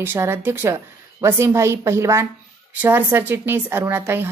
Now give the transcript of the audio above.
शहर अध्यक्ष वसीमभाई पहिलवान, शहर सरचिटणीस अरुणाताई.